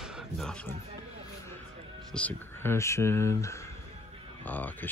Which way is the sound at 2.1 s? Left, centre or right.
Centre.